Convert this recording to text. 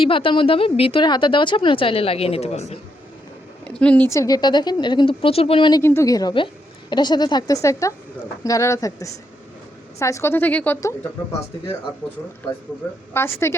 হাতার মধ্যে হবে, ভিতরে হাতা দেওয়া আছে, আপনারা চাইলে লাগিয়ে নিতে পারবেন। এখানে নিচের ঘেরটা দেখেন, এটা কিন্তু প্রচুর পরিমাণে কিন্তু ঘের হবে। এটার সাথে থাকতেছে একটা গারারা থাকতেছে। সাইজ কত থেকে কত? এটা আপনার 5 থেকে 8 বছর, প্রাইস পড়বে 5 থেকে।